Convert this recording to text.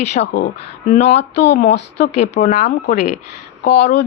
সহ নত মস্তকে প্রণাম করে কর।